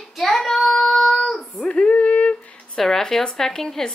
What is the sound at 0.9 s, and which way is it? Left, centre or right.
Child singing, centre.